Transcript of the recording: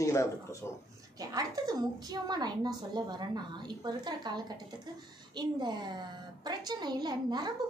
நீங்க தான் டாக்டர் சொல்லணும். ஓகே, அடுத்தது முக்கியமாக நான் என்ன சொல்ல வரேன்னா, இப்போ இருக்கிற காலகட்டத்துக்கு இந்த பிரச்சனையில் நரம்பு.